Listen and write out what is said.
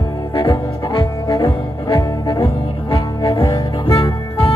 (no speech)